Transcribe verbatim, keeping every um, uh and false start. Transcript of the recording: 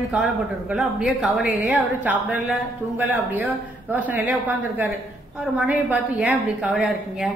கவலைப்பட்டு இருக்கல, அப்படியே கவலையிலேயே அவர் சாப்பிடல தூங்கலை, அப்படியே யோசனையிலே உட்காந்துருக்காரு. அவர் மனைவி பார்த்து, ஏன் இப்படி கவலையாக இருக்கீங்க?